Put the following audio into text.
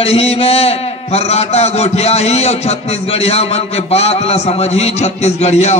में फर्राटा गोठियाही और छत्तीसगढ़िया मन के बात ला समझही, छत्तीसगढ़िया।